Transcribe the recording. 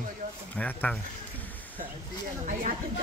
Allá está.